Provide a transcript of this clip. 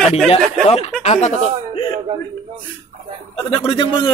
Kadinya sok angkat atuh. Atuh da kudu jeung beungeut.